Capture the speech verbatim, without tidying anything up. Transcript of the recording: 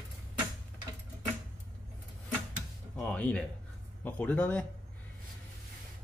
ああ、いいね。まあ、これだね。